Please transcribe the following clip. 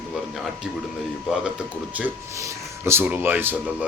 എന്ന് പറഞ്ഞ് ആട്ടിവിടുന്ന ഒരു വിഭാഗത്തെക്കുറിച്ച് റസൂലുള്ളാഹി സ്വല്ലല്ലാഹു.